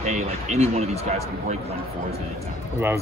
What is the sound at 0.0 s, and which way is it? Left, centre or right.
A man's voice, right.